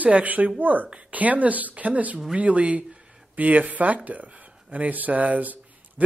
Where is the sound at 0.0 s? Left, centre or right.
Right.